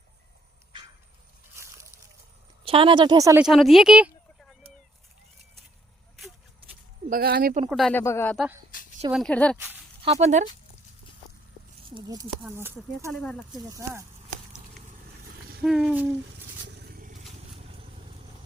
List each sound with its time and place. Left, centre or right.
1.6 s slosh: centre
2.6 s speech: right
3.4 s speech: centre
7.1 s speech: right
7.7 s speech: centre
10.0 s speech: right
11.9 s speech: centre
13.1 s speech: centre
13.6 s speech: centre
15.6 s speech: centre
16.6 s vehicle: right